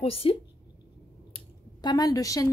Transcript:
Aussi, pas mal de chaînes.